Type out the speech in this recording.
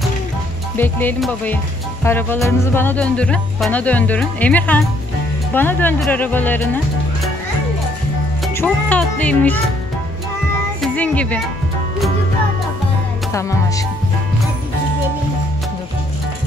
Bekleyelim babayı. Arabalarınızı bana döndürün. Bana döndürün. Emirhan, bana döndür arabalarını. Çok tatlıymış. Sizin gibi. Tamam aşkım. Hadi gidelim. Dur.